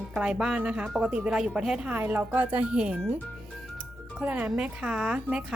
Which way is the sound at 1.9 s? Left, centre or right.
Right.